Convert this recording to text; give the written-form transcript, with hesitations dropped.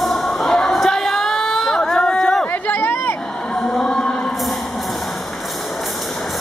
加油！加油！加油！